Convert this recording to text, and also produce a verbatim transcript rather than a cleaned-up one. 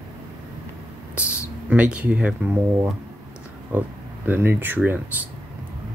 Make you have more of the nutrients.